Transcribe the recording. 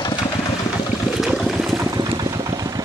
(no speech)